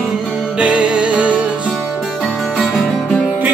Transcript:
Days.